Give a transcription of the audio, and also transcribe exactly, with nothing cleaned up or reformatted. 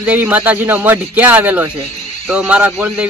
દેવી માતાજીનો મઢ ક્યાં આવેલો છે? તો મારા કુળદેવી.